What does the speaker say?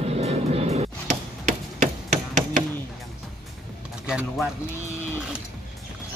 Yang ini yang bagian luar nih.